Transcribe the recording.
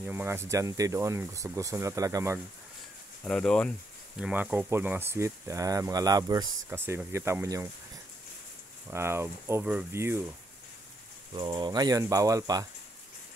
Yung mga estudyante doon, gusto-gusto nila talaga mag ano doon, yung mga couple, mga sweet, mga lovers, kasi makikita mo yung overview. So ngayon bawal pa.